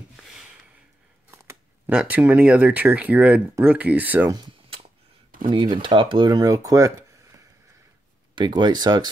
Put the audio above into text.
Not too many other Turkey Red rookies, so I'm going to even top load them real quick. Big White Sox.